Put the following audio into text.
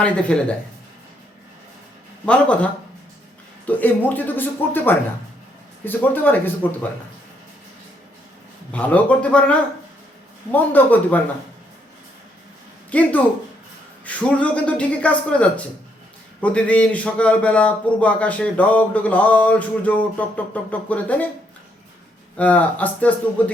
পানিতে ফেলে দেয়। ভালো কথা। তো এই মূর্তি তো কিছু করতে পারে না, কিছু করতে পারে? কিছু করতে পারে না, ভালো করতে পারে না, মন্দ করতে পারে না। কিন্তু সূর্য কিন্তু ঠিকই কাজ করে যাচ্ছে। প্রতিদিন সকালবেলা পূর্ব আকাশে ডগ ডগ লাল সূর্য টক টক টক টক করে, তাই না, আস্তে আস্তে উপর।